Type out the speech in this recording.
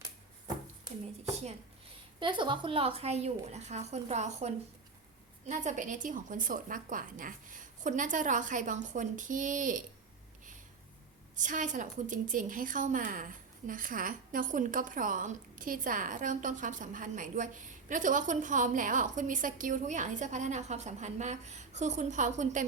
The Magician รู้สึกว่าคุณรอใครอยู่นะคะ คุณรอคน น่าจะเป็น energy ของคนโสดมากกว่านะ คุณน่าจะรอใครบางคนที่ ใช่สำหรับคุณจริง ๆ ให้เข้ามานะคะแล้วคุณก็พร้อมที่จะเริ่มต้นความสัมพันธ์ใหม่ด้วยรู้สึกว่าคุณพร้อมแล้วอ่ะ คุณมีskill ทุกอย่างที่จะพัฒนาความสัมพันธ์มาก คือคุณพร้อมคุณเต็ม